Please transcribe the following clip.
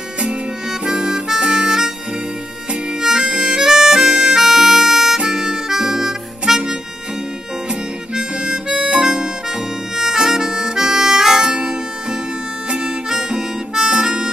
(no speech)